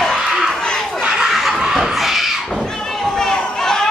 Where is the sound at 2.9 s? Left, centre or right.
Centre.